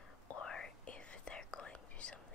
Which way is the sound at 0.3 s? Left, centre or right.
Left.